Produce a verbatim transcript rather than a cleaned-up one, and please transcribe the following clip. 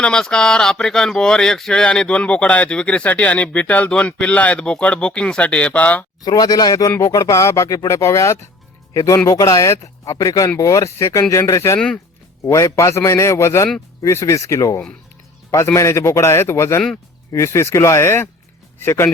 नमस्कार. African bore एक शेळी आणि दोन बोकड आहेत विक्रीसाठी आणि बिटल दोन पिल्ला आहेत बोकड बुकिंगसाठी. हे पहा, सुरुवातीला हे दोन बोकड पहा, बाकी पुढे पाहूयात. हे दोन बोकड आहेत African bore second generation, वय पाच महिने, वजन वीस वीस किलो. पाच महिन्याचे बोकड आहेत, वजन वीस वीस किलो आहे. सेकंड.